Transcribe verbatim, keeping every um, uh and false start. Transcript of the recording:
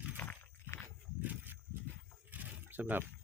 สำหรับ